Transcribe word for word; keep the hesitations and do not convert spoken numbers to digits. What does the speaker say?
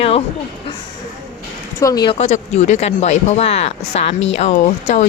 ว ช่วงนี้เราก็จะอยู่ด้วยกันบ่อย เพราะว่าสามีเอาเจ้า